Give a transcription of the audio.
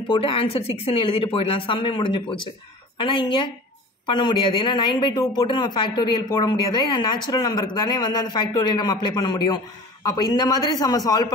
போட்டு ஆன்சர் 6ன்னு எழுதிட்டு போயிடலாம், சம்மே முடிஞ்சு போச்சு. ஆனால் இங்கே பண்ண முடியாது. ஏன்னா 9/2 போட்டு நம்ம ஃபேக்டோரியல் போட முடியாது. ஏன்னா நேச்சுரல் நம்பருக்கு தானே வந்து அந்த ஃபேக்டோரியல் நம்ம அப்ளை பண்ண முடியும். அப்போ இந்த மாதிரி நம்ம சால்வ்.